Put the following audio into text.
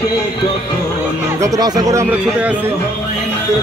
যতটা আশা করে আমরা ছুটে আসি।